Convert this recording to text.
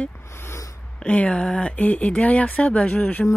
Et derrière ça, bah, je me